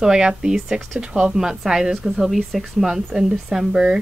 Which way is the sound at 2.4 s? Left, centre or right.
Centre.